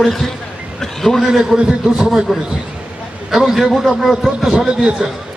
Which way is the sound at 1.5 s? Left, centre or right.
Right.